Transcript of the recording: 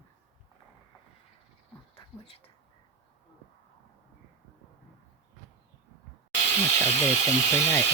От так, бачите. Ну, зараз деяке пиляє.